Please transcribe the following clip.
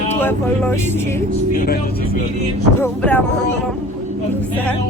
Statuę Wolności. Ubrałam nową bluzę.